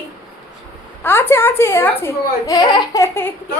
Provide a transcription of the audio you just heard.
আছে আছে আছে।